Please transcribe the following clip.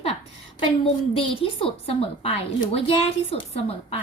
แบบเป็นมุมดีที่สุดเสมอไป หรือว่าแย่ที่สุดเสมอไป